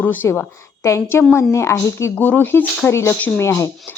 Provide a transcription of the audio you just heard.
गुरुसेवा. त्यांचे म्हणणे आहे की गुरु हीच खरी लक्ष्मी आहे.